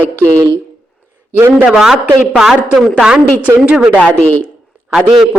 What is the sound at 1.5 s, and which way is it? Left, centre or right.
A man's voice, centre.